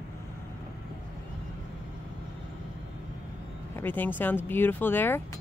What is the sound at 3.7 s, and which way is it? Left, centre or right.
Speech, centre.